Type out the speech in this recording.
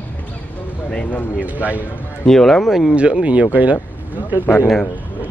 Đây nó nhiều cây. Nhiều lắm, anh dưỡng thì nhiều cây lắm. Bạt ngàn.